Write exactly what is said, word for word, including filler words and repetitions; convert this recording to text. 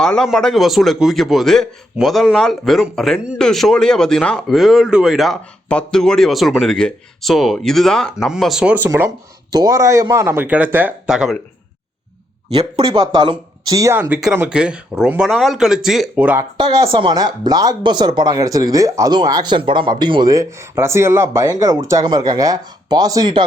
பல மடங்கு வசூலை குவிக்க போகுது. முதல் நாள் வெறும் ரெண்டு ஷோலேயே பார்த்தீங்கன்னா வேர்ல்டு வைடாக பத்து கோடி வசூல் பண்ணியிருக்கு. ஸோ இதுதான் நம்ம சோர்ஸ் மூலம் தோராயமாக நமக்கு கிடைத்த தகவல். எப்படி பார்த்தாலும் சியான் விக்ரமுக்கு ரொம்ப நாள் கழித்து ஒரு அட்டகாசமான பிளாக் பஸ்டர் படம் கிடச்சிருக்குது. அதுவும் ஆக்ஷன் படம் அப்படிங்கும்போது ரசிகர்லாம் பயங்கர உற்சாகமாக இருக்காங்க. பாசிட்டிவ்.